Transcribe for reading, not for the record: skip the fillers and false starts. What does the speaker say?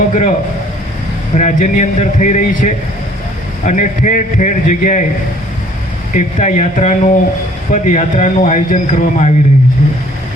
સમગ્ર રાજ્યની અંદર થઈ રહી છે અને ઠેર ઠેર જગ્યાએ એકતા યાત્રાનું, પદયાત્રાનું આયોજન કરવામાં આવી રહ્યું છે.